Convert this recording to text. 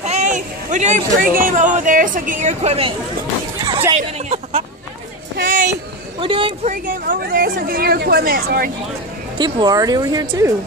Hey, we're doing pregame over there, so get your equipment. Hey, we're doing pregame over there, so get your equipment. Sorry. People are already over here too.